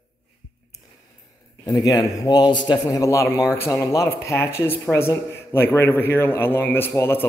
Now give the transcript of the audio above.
And again, walls definitely have a lot of marks on them, a lot of patches present, like right over here along this wall. That's a